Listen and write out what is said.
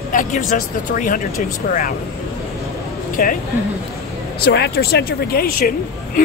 That gives us the 300 tubes per hour. Okay? So after centrifugation,